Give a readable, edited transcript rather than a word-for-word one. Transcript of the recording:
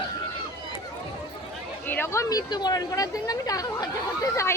এরকম মৃত্যুবরণ করার জন্য আমি টাকা খরচা করতে চাই।